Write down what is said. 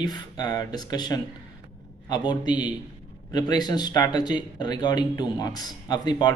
Brief discussion about the preparation strategy regarding 2 marks of the.